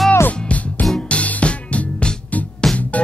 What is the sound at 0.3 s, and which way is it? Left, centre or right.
Music, left.